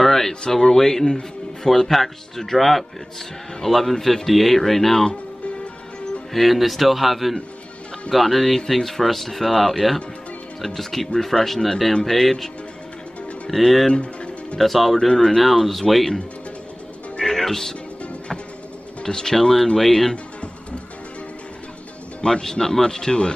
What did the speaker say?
Alright, so we're waiting for the package to drop. It's 11:58 right now, and they still haven't gotten any things for us to fill out yet. So I just keep refreshing that damn page, and that's all we're doing right now is just waiting. Yeah. Just chilling, waiting. Not much to it.